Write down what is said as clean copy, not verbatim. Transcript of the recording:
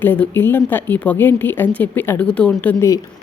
లేదు, ఇల్లంతా ఈ పొగేంటి అని చెప్పి అడుగుతూ ఉంటుంది.